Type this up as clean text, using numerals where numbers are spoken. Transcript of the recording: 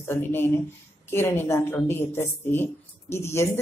నేను కీరని దాంట్లో ఉండి ఎత్తేస్తే ఇది.